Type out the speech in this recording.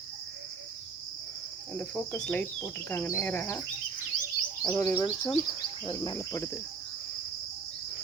அந்த focus light போட்டிருக்காங்க நேராக, அதோடைய வெளிச்சம் அவர் மேலே படுது.